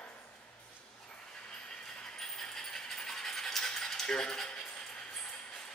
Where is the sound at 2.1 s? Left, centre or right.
Centre.